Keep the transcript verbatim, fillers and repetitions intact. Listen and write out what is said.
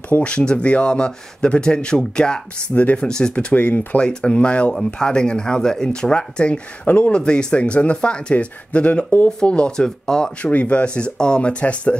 Portions of the armour, the potential gaps, the differences between plate and mail and padding and how they're interacting, and all of these things. And the fact is that an awful lot of archery versus armour tests that